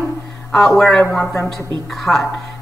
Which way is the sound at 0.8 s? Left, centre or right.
Centre.